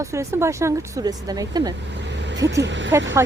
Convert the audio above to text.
Suresi başlangıç suresi demek değil mi? Fetih, Fetha.